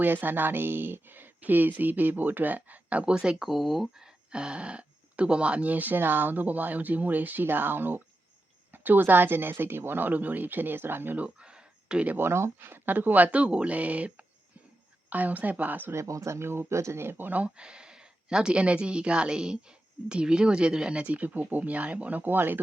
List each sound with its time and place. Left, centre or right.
0.0 s speech: right
11.3 s a sound: centre
12.0 s speech: right
15.9 s speech: right